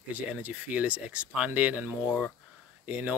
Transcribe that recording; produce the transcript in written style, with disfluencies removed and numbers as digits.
Because your energy field is expanded and more,